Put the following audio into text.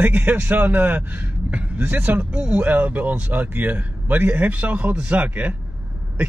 Ik heb zo'n... Er zit zo'n OOL bij ons elke keer. Maar die heeft zo'n grote zak, hè?